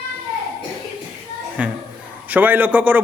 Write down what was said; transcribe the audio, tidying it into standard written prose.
হ্যাঁ, সবাই লক্ষ্য করো।